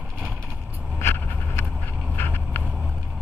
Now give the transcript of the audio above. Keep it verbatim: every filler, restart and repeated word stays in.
(no speech)